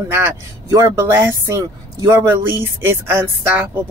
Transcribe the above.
Not. Your blessing, your release is unstoppable.